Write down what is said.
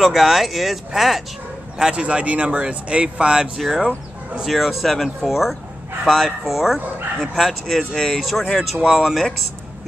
Little guy is Patch. Patch's ID number is A5007454, and Patch is a short-haired Chihuahua mix.